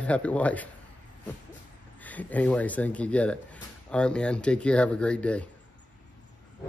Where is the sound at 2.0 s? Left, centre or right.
Centre.